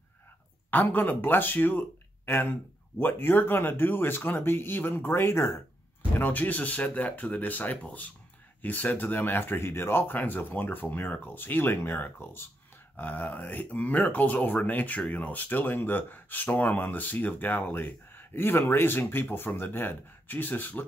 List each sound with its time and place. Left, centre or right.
0.7 s speech: left
6.1 s speech: left